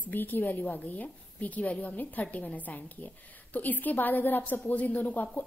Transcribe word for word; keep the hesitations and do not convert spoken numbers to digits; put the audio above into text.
B की value आ गई है, बी की वैल्यू हमने thirty one assign की है। तो इसके बाद अगर आप सपोज इन दोनों को आपको।